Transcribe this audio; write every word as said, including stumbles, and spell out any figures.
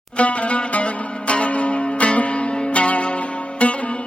(no speech)